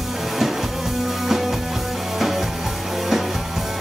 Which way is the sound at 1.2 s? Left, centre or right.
Centre.